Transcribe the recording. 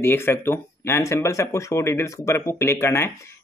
देख सकते हो। एंड सिंपल से आपको शो डिटेल्स के ऊपर आपको क्लिक करना है।